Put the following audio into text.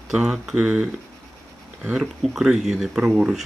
Так, герб України. Праворуч.